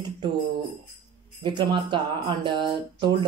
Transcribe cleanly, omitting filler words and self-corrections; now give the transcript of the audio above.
To Vikramarka and told.